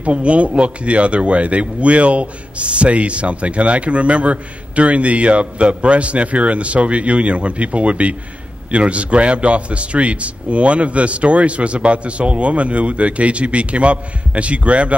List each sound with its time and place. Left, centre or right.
0.0 s speech: right